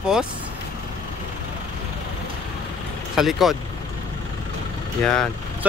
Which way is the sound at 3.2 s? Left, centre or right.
Centre.